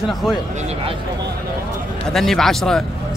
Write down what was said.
أخوي هذني ب10.